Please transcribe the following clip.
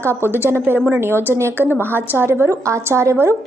පොදු ජන පෙරමුණ නියෝජනය කරන මහාචාර්යවරු, ආචාර්යවරු.